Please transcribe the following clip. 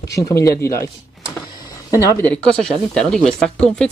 5 miliardi di like. Andiamo a vedere cosa c'è all'interno di questa confezione.